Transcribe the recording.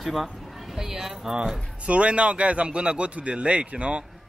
去吗？可以啊。 So right now, guys, I'm gonna go to the lake.